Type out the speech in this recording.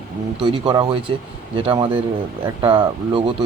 তৈরি করা হয়েছে, যেটা আমাদের একটা লোগো।